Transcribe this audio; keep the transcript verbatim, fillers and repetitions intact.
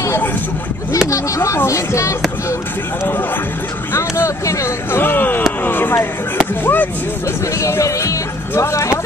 We finna go get Monkey and Justin. I don't know if Cameo gonna come. What? It's gonna get ready in.